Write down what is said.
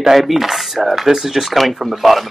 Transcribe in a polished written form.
Diabetes. This is just coming from the bottom of